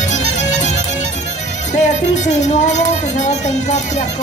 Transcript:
Beatrice di nuovo, questa volta in coppia con